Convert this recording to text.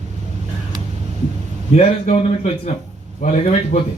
BRS గవర్నమెంట్లో వచ్చినాం, వాళ్ళు ఎగబెట్టిపోతే.